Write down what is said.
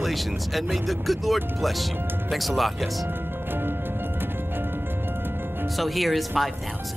And may the good Lord bless you. Thanks a lot. Yes. So here is 5,000.